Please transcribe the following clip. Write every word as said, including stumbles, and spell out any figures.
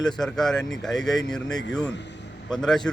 सरकार यांनी घाईघाई निर्णय घेऊन पंधराशे.